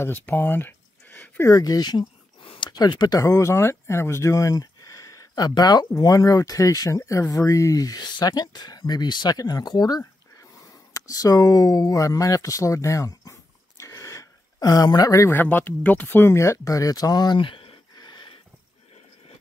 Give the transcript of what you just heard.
This pond for irrigation. So I just put the hose on it, and it was doing about one rotation every second, maybe second and a quarter. So I might have to slow it down. We're not ready. We haven't built the flume yet, but it's on.